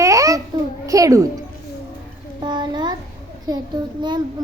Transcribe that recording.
ખેડૂત. બળદ ખેડૂતને.